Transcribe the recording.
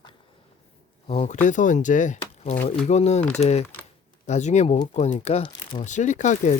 그래서 이제 이거는 이제 나중에 먹을 거니까 실리카겔.